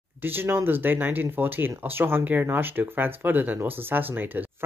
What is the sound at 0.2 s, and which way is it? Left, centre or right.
Speech, right.